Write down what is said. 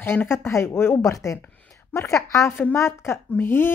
Waxayna ka tahay way u barteen. Marka caafimaadka muhiim.